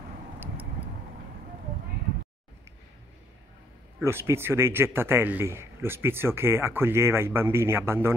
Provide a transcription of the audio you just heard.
L'ospizio dei Gettatelli, l'ospizio che accoglieva i bambini abbandonati.